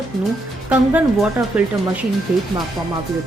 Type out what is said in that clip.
નું કંગન water filter machine ભેટમાં આપવામાં આવ્યું હતું.